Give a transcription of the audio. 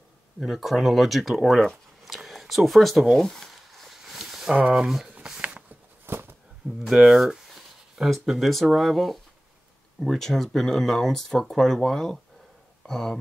In a chronological order. So first of all, there has been this arrival, which has been announced for quite a while.